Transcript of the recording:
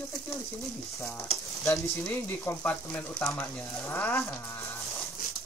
Kecil di sini bisa. Dan di sini di kompartemen utamanya, nah,